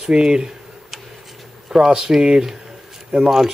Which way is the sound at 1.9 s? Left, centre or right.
Right.